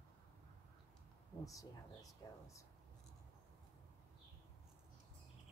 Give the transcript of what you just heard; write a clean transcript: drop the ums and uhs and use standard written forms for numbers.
We'll see how this goes.